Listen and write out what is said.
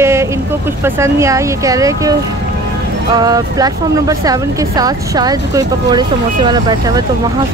इनको कुछ पसंद नहीं आया, ये कह रहे हैं कि प्लेटफॉर्म नंबर 7 के साथ शायद कोई पकौड़े समोसे वाला बैठा हुआ है, तो वहाँ।